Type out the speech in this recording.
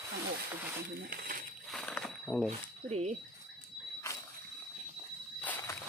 ทางออกไปทางนี้ ทางใด ผู้ดี